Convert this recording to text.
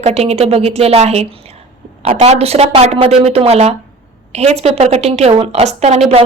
Cutting इथे बघितलेलं आहे. आता दुसऱ्या पार्टमध्ये मी तुम्हाला हेच पेपर कटिंग ठेवून अस्तर आणि ब्लाऊज.